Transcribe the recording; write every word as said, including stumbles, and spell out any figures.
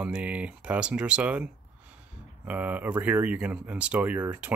On the passenger side, uh, over here you're gonna install your twenty.